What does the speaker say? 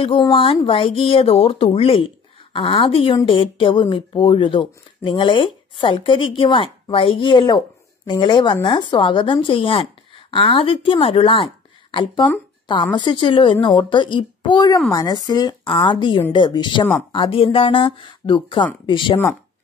നൽകുവാൻ വൈകിയതോർത്തുള്ളിൽ ആദിയുണ്ടേറ്റവും ഇപ്പോഴുതോ. നിങ്ങളെ സൽക്കരിക്കുവാൻ വൈകിയല്ലോ, നിങ്ങളെ വന്ന് സ്വാഗതം ചെയ്യാൻ, ആതിഥ്യമരുളാൻ അല്പം താമസിച്ചല്ലോ എന്ന് ഓർത്ത് ഇപ്പോഴും മനസ്സിൽ ആദിയുണ്ട്, വിഷമം. ആദി എന്താണ്? ദുഃഖം, വിഷമം.